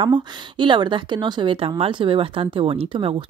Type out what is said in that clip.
Y la verdad es que no se ve tan mal, se ve bastante bonito, me gustó.